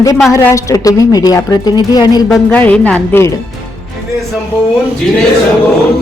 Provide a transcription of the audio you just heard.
Maharashtra TV media प्रतिनिधी अनिल बंगाळे, नांदेड. जिने संपवून.